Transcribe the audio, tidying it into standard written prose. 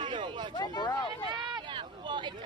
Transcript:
Jump her out. Yeah, well, it's